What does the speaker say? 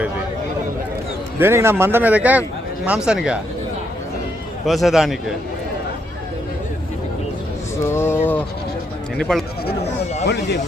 ఇది దేనికి? నా మంద మీదకా, మాంసానికా, కోసేదానికి? సో ఎన్ని పళ్ళు?